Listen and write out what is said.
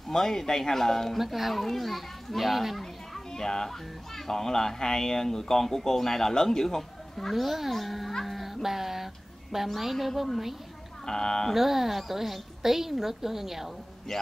Mới đây hay là? Mất lâu lắm rồi, mấy năm rồi. Dạ. Còn là hai người con của cô nay là lớn dữ không? Đứa ba mấy, đứa bốn mấy. À. Đứa tuổi tí, đứa tuổi dậu. Dạ.